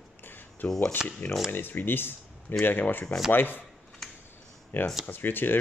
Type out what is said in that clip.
to watch it, you know, when it's released. Maybe I can watch with my wife. Yeah, Conspiracy.